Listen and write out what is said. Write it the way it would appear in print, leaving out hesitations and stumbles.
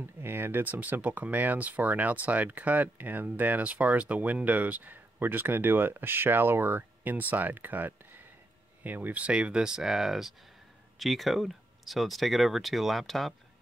And did some simple commands for an outside cut, and then as far as the windows, we're just going to do a shallower inside cut. And we've saved this as Gcode. So let's take it over to the laptop.